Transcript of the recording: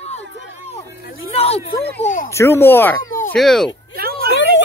No, two more. Two more. Two.